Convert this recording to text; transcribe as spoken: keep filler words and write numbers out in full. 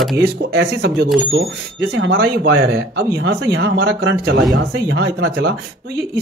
है। इसको ऐसे समझो दोस्तों, जैसे हमारा ये वायर है, अब यहां से यहां हमारा करंट चला, यहां से यहां इतना चला, तो ये।